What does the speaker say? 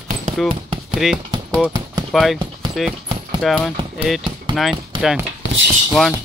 2 3 4 5 6 7 8 9 10। 1।